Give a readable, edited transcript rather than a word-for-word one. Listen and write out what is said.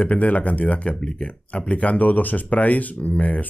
Depende de la cantidad que aplique. Aplicando dos sprays me